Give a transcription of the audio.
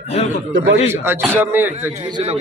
تے باقی حاجی صاحب، میں ایک تجویز ہے نا۔